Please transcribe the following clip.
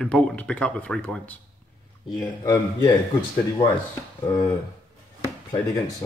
Important to pick up the 3 points. Yeah, good steady rise. Played against